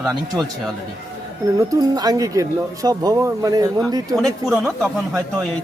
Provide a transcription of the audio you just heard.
Running চলছে already. মানে নতুন আঙ্গিকের সব ভবন, মানে মন্দির অনেক পুরনো, তখন হয়তো এই।